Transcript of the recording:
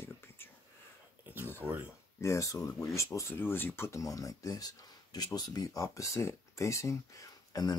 Take a picture. It's recording. Yeah, so what you're supposed to do is you put them on like this. They're supposed to be opposite facing, and then.